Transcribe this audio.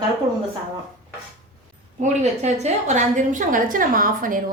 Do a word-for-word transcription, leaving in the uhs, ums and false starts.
கருப்பு உளுந்து சாதம். மூடி வச்சாச்சு. ஒரு அஞ்சு நிமிஷம் கழித்து நம்ம ஆஃப் பண்ணிடுவோம்.